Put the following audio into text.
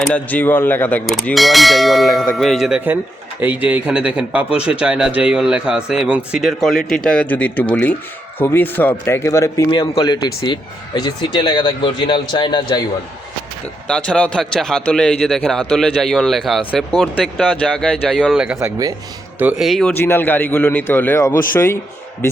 China G1 লেখা থাকবে, G1 জাইওয়ান লেখা থাকবে। এই যে দেখেন, এই যে এখানে দেখেন পাপোশে চায়না জাইওয়ান লেখা আছে। এবং সিটের কোয়ালিটিটা যদি একটু বলি, খুবই সফট, একেবারে প্রিমিয়াম কোয়ালিটির সিট। এই যে সিটে লেখা থাকবে অরিজিনাল চায়না জাইওয়ান। তাছাড়াও থাকছে হাতলে, এই যে দেখেন হাতলে জাইওয়ান লেখা আছে, প্রত্যেকটা জায়গায় জাইওয়ান লেখা থাকবে। তো এই অরিজিনাল গাড়িগুলো নিতে হলে অবশ্যই।